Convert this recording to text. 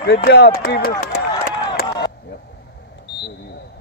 Good job, Keeper. Yep. Sure it is.